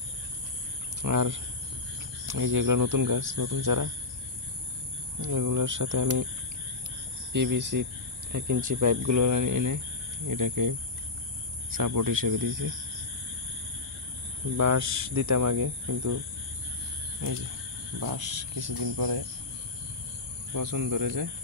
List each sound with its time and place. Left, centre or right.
1.0 s speech: right
5.2 s speech: right
7.7 s speech: right
14.6 s speech: right
18.0 s speech: right
20.5 s speech: right